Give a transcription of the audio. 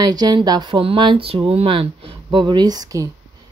My gender from man to woman, Bobrisky.